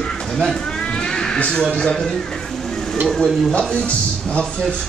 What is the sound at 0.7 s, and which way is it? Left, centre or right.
Cat, centre.